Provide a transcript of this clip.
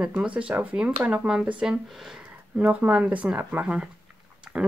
Das muss ich auf jeden Fall noch mal ein bisschen abmachen.